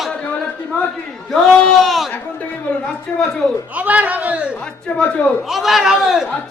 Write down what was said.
জগদ্ধাত্রী মা কি জয়। এখন থেকেই বলুন, আসছে বছর আবার হবে, আসছে বছর আবার হবে।